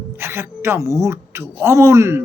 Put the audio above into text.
এক একটা মুহূর্ত অমূল্য।